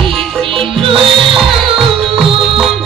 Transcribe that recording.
Sisiku.